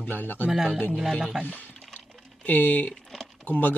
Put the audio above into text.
Maglalakad pa, ganyan, ganyan. Maglalakad. Eh, kumbaga,